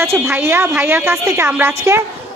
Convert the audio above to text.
আছে ভাইয়ার কাছ থেকে আমরা আজকে।